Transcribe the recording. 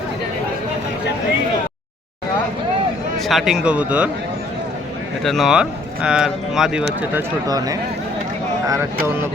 শার্টিং কবুতর, এটা নর, আর মাদি বাচ্চাটা ছোট অনেক। আর একটা অন্য।